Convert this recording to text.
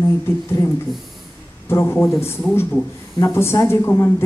Підтримки. Проходив службу на посаді командира.